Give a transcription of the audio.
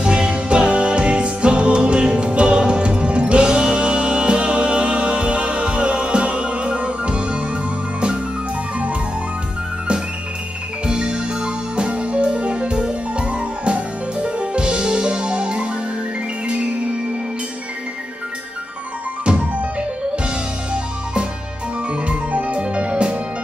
Everybody's calling for love.